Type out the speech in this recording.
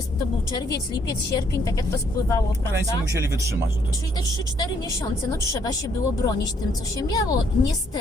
To był czerwiec, lipiec, sierpień, tak jak to spływało, prawda? Ukraińcy musieli wytrzymać do tego. Czyli te 3-4 miesiące, no trzeba się było bronić tym, co się miało. Niestety.